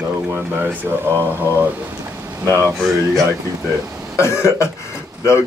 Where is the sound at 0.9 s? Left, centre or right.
Right.